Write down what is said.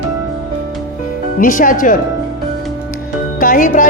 निशाचर. काही प्राणी.